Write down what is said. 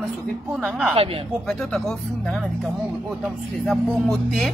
Sauve mpo na nga, po peut-être akofunda nga na likambo oyo ntango mosusu eza bongo te.